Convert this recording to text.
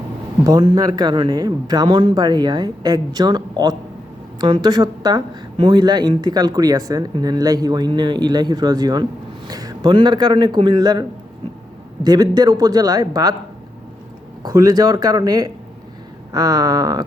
বন্যার কারণে ব্রাহ্মণবাড়িয়ায় একজন অন্তঃসত্ত্বা মহিলা ইন্তিকাল করিয়াছেন। ইন্না লিল্লাহি ওয়া ইন্না ইলাইহি রাজিউন। বন্যার কারণে কুমিল্লার দেবিদ্বার উপজেলায় বাঁধ খুলে যাওয়ার কারণে।